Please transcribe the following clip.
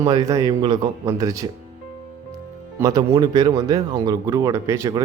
மாதிரி தான் இவங்களுக்கும் வந்துருச்சு. மற்ற 3 பேரும் வந்து அவங்க குருவோட பேச்சை கூட